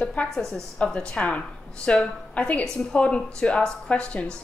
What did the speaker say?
The practices of the town. So I think it's important to ask questions.